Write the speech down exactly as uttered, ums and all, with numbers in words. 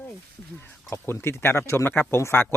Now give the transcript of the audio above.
ขอบคุณที่ติดตามรับชมนะครับ ผมฝากกด